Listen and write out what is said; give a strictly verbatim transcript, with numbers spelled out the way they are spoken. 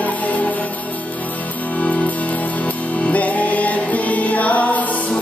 May it be a